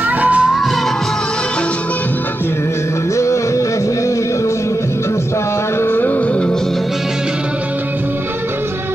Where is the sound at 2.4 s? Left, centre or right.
Left; by 7.0 s centre.